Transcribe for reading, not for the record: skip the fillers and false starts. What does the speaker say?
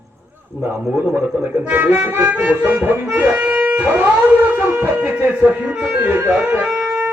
నా మూలమున తనకంత వేసి కష్టము సంభవించిన క్షమాగుణ సంపత్తి చే సహించుటయే కాక.